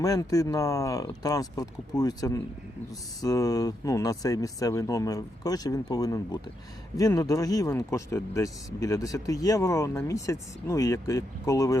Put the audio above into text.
Документи на транспорт купуються ну, на цей місцевий номер. Коротше, він повинен бути. Він недорогий, він коштує десь біля 10 євро на місяць. Ну і коли ви